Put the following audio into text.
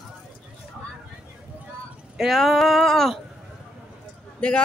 Ayo.